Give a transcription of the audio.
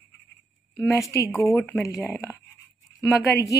मैस्टीगोट मिल जाएगा। मगर ये।